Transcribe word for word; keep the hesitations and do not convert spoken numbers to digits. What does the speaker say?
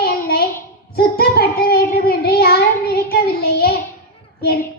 எல்லை சுத்தப்படுத்த வேண்டும் என்று யாரும் நினைக்கவில்லையே. என்.